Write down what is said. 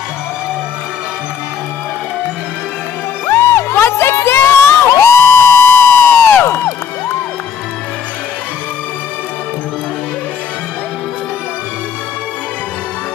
160! Woo!